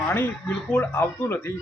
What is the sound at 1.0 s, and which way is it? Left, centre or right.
Speech, left.